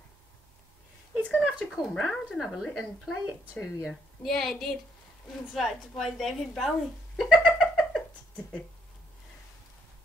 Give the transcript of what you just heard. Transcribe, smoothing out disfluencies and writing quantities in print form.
He's going to have to come round and have a and play it to you. Yeah, he did. And started to play David Bowie. Did he?